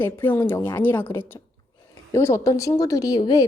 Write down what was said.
F0은 0이 아니라 그랬죠. 여기서 어떤 친구들이 왜